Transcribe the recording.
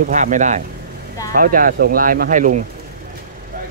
ภาพไม่ได้ เขาจะส่งไลน์มาให้ลุง